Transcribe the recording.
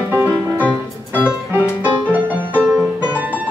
(no speech)